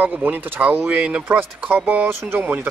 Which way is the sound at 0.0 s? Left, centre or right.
Right.